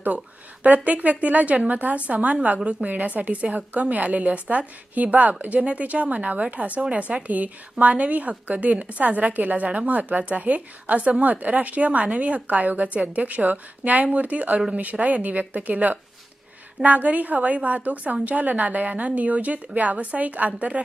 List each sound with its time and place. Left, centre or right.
0.7 s a woman's voice: right